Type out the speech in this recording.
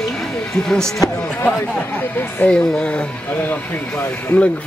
Different style. Hey man, I'm looking.